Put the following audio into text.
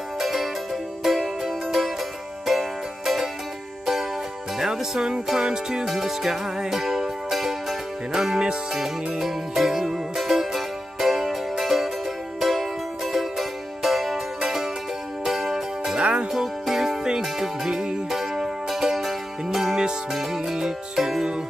Now the sun climbs to the sky, and I'm missing you. Well, I hope you think of me, and you miss me too.